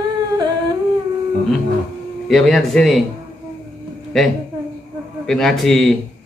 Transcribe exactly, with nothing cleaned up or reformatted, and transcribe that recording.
Hmm? Iya, punya di sini. Eh, pin ngaji.